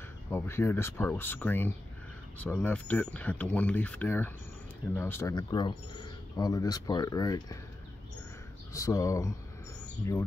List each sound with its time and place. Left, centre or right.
0.3 s speech: centre
8.7 s speech: centre